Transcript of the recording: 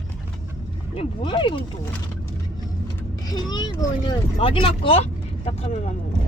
이게 뭐야 이건 또. 이거는 마지막 거 딱 하나 남은 거.